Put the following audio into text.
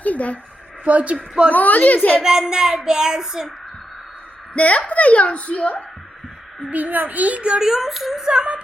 Şekilde. Poki Ne oluyor sevenler beğensin. Neden bu kadar yansıyor? Bilmiyorum, iyi görüyor musunuz ama.